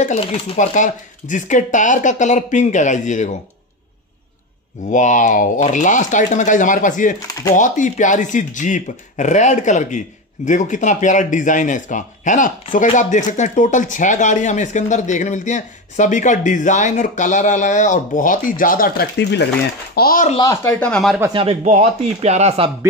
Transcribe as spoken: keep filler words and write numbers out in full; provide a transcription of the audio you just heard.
Colour की super car जिसके tyre का कलर पिंक है गाइस, ये देखो, वाह। और लास्ट आइटम है गाइस हमारे पास ये बहुत ही प्यारी सी jeep red colour की, देखो कितना प्यारा डिजाइन है इसका, है ना। सो गाइस आप देख सकते हैं टोटल छह गाड़ियां हमें इसके अंदर देखने मिलती हैं, सभी का डिजाइन और कलर अलग है और बहुत ही ज्यादा अट्रैक्टिव भी लग रही हैं। और लास्ट आइटम है हमारे पास यहाँ पे एक बहुत ही प्यारा सा।